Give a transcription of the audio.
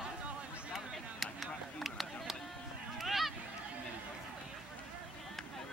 I track you and I don't let you get too many.